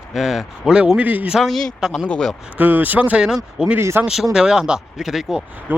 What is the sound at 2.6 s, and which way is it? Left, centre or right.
Speech, right.